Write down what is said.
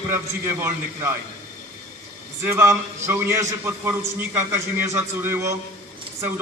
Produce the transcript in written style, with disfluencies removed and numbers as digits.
Prawdziwie wolny kraj. Wzywam żołnierzy podporucznika Kazimierza Curyło,